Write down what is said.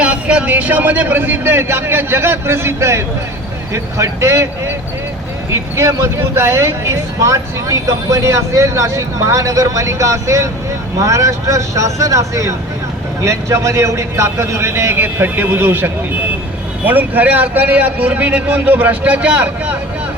अख्ख्या देशामध्ये प्रसिद्ध आहेत, अख्ख्या जगात प्रसिद्ध आहेत. हे खड्डे इतके मजबूत आहे की smart city company असेल, नाशिक महानगरपालिका असेल, महाराष्ट्र शासन असेल, यांच्यामध्ये एवढी ताकद उरली नाही की खड्डे बुजवू शकतील. म्हणून खऱ्या अर्थाने या दुर्बिणीतून जो भ्रष्टाचार.